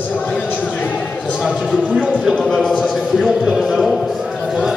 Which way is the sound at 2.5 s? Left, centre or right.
Centre.